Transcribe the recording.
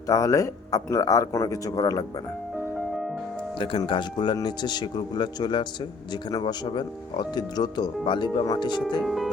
তাহলে আপনার আর কোনো কিছু করা লাগবে না। দেখেন ঘাসগুলোর নিচে শিকড়গুলো চলে আসছে। যেখানে বসাবেন অতি দ্রুত বালি বা মাটির সাথে।